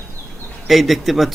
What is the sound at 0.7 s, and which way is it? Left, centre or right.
Speech, centre.